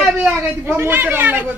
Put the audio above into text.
भी आ गई थी, बहुत मोचरन लगो।